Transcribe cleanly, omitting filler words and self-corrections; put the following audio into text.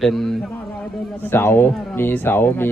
เป็น เสา มีเสามี